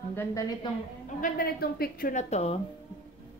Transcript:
Ang ganda nitong picture na to.